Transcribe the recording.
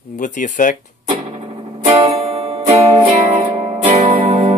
With the effect.